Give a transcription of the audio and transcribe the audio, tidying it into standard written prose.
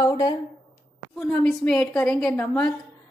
Powder, spoon हम इसमें add करेंगे नमक।